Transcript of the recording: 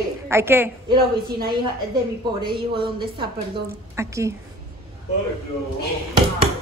¿Hay qué? Y la oficina, hija, de mi pobre hijo, ¿dónde está? Perdón. Aquí. Ay, no.